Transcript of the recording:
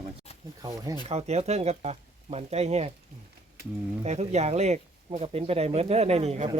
มันเข่าแห้ง เข้าแถวเทิงกับมันใจแห้ง อืม แต่ทุกอย่างเลขมันก็เป็นไปได้หมดเด้อในนี่ครับ